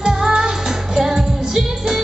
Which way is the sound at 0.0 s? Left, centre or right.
Centre.